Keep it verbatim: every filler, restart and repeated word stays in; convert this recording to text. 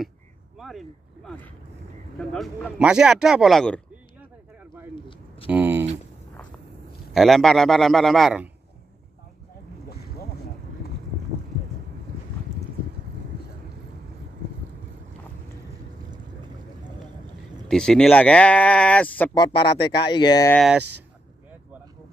Kemarin, Jumat. Jam pulang. Masih ada pola, Gur? Iya, saya cari Arba'in itu. Hmm. Eh, lempar, lempar, lempar, lempar. Disinilah guys, spot para T K I guys.